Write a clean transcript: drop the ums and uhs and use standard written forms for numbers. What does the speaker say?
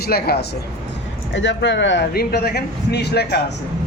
লেখা আছে। এই যে আপনার রিমটা দেখেন, ফিনিশ লেখা আছে।